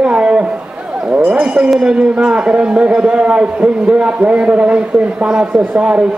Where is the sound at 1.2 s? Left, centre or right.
Centre.